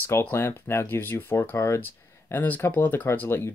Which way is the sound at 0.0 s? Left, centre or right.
Left.